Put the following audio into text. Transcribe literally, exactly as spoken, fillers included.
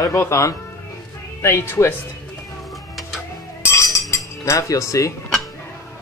They're both on. Now you twist. Now if you'll see,